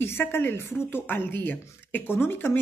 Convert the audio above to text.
Y sácale el fruto al día. Económicamente.